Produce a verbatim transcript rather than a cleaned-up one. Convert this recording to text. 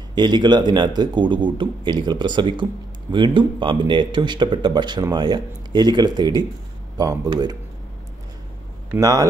എലികൾ അതിനകത്ത് കൂടുകൂട്ടും, എലികൾ പ്രസവിക്കും. വീണ്ടും പാമ്പിൻ്റെ ഏറ്റവും ഇഷ്ടപ്പെട്ട ഭക്ഷണമായ എലികളെ തേടി പാമ്പ് വരും. നാല്.